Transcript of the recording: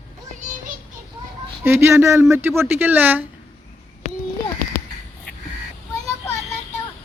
എടി, എന്റെ ഹെൽമെറ്റ് പൊട്ടിക്കല്ലേ? ഇല്ല.